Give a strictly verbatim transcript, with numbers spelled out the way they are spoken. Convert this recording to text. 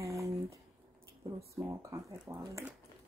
And little small compact wallet.